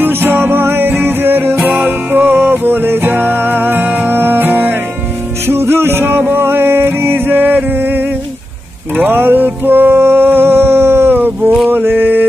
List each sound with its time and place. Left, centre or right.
0.0 s music: right
8.9 s a sound: right
11.7 s mantra: right